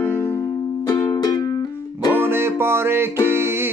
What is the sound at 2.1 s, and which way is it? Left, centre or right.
Music, right.